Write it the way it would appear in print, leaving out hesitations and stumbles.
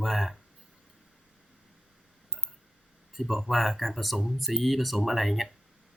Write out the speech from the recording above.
ว่า ที่บอกว่าการผสมสีผสมอะไรเงี้ย